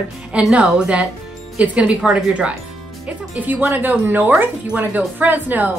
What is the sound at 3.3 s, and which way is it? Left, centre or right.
Speech, right.